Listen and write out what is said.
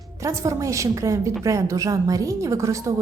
Transformation крем від бренду Jean Marini використовую.